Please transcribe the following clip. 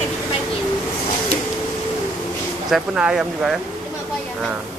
Kita panggil. Saya pun nak ayam juga ya. Lemak ayam. Ha.